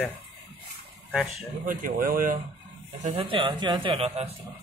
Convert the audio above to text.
30。 1块9呀，我要，这样，这样2、30吧。